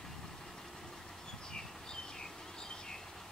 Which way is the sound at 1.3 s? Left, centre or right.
Centre.